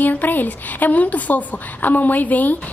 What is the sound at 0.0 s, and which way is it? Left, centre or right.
A woman's voice, left.